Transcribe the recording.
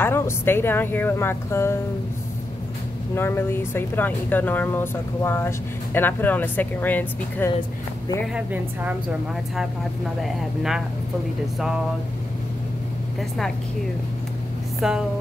I don't stay down here with my clothes normally, so you put on EcoNormal so I can wash, and I put it on the second rinse because there have been times where my Tide Pods and all that have not fully dissolved. That's not cute. So